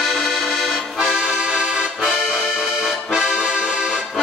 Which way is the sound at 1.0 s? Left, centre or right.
Centre.